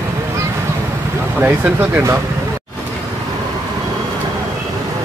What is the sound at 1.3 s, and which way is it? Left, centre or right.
Speech, right.